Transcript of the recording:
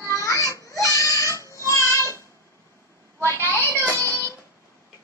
What are you doing?